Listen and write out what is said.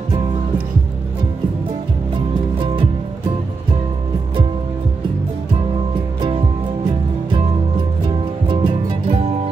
(no speech)